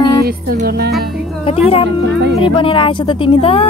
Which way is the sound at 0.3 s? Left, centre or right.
Right.